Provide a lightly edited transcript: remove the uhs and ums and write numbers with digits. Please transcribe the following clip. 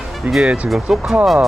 이게 지금 쏘카.